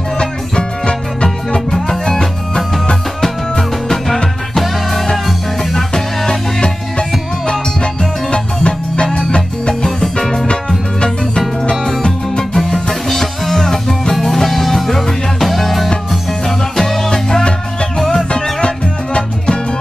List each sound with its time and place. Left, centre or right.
0.2 s music: left
5.7 s music: centre
6.2 s music: left
10.1 s music: centre
11.0 s music: left
12.5 s music: centre
14.2 s music: centre
16.4 s music: centre
17.3 s music: left
19.1 s music: left